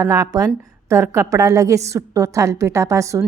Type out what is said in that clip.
ना आपण, तर कपडा लगेच सुटतो थालपीठापासून.